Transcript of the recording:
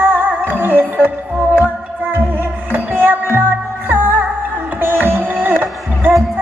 สุดหัวใจ เปรียบล้นข้ามปี พระ